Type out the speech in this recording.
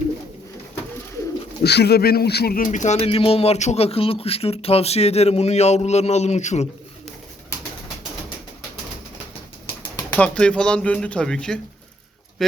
Şurada benim uçurduğum bir tane limon var. Çok akıllı kuştur. Tavsiye ederim. Bunun yavrularını alın uçurun. Taktayı falan döndü tabii ki.